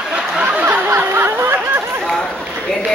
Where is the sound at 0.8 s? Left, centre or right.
Right.